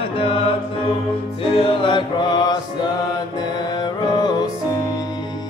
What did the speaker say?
Till I cross the narrow sea.